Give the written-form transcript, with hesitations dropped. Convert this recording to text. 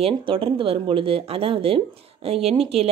எண் தொடர்ந்து வரும் பொழுது, அதாவது எண்ணிக்கையில்.